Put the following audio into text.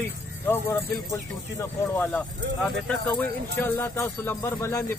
دا وګوره، بالکل طوطي نه کوړ والا. رابطه کوئ، ان شاء الله تاسو لمبر به لاندې.